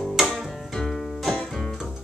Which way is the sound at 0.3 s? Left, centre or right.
Centre.